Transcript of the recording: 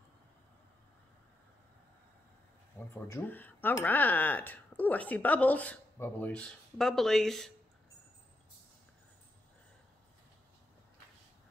One for you. All right. Ooh, I see bubbles. Bubblies. Bubblies.